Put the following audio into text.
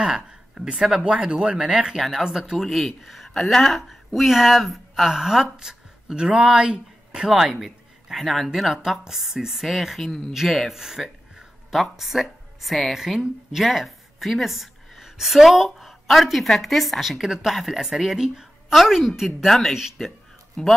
بسبب واحد وهو المناخ، يعني قصدك تقول إيه؟ قال لها we have a hot dry climate، إحنا عندنا طقس ساخن جاف، طقس ساخن جاف في مصر. So artifacts، عشان كده التحف الأثرية دي aren't damaged.